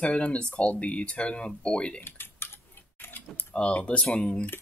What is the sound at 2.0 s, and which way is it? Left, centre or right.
Typing, left.